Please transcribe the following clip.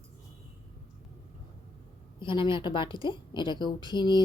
এখানে আমি একটা বাটিতে এটাকে উঠিয়ে নিয়ে।